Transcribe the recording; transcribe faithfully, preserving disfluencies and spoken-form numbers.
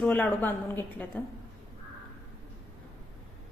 सर्व लाडू बांधून घेतले तर.